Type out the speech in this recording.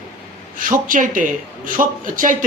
সবচাইতে।